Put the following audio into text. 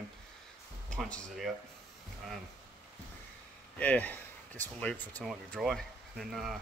Punches it out. Yeah, I guess we'll leave it for tonight to dry. And then